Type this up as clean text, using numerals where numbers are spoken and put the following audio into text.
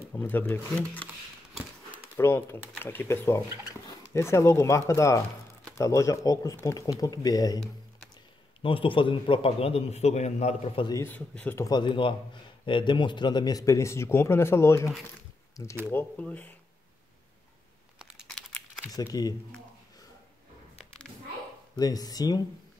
Vamos abrir aqui. Pronto, aqui pessoal. Essa é a logomarca da loja oculos.com.br. Não estou fazendo propaganda, não estou ganhando nada para fazer isso. Isso eu estou fazendo, ó, demonstrando a minha experiência de compra nessa loja de óculos. Isso aqui, lencinho.